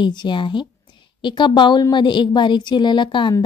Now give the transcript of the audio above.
घ्यायची आहे. एका बाउलमध्ये एक बारीक चिरलेला कांदा.